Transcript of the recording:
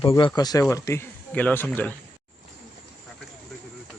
बघूया कसं आहे वरती गेल्यावर समजेल.